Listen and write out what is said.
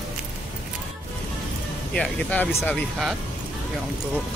Ya, kita bisa lihat ya untuk